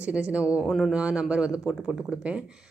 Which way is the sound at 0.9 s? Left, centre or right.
Right.